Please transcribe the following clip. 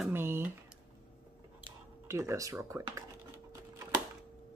Let me do this real quick.